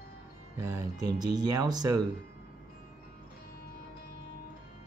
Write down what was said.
Rồi tìm chữ giáo sư.